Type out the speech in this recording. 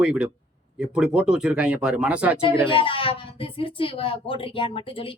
போய்விடும். எப்படி போட்டு வச்சிருக்காங்க பாரு மனசாட்சிங்கிறவன். வந்து சிரிச்சு போட்டிருக்கியான்னு மட்டும் சொல்லி.